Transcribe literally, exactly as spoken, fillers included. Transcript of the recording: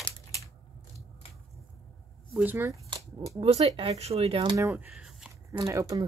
Whismur? Was I actually down there when I opened the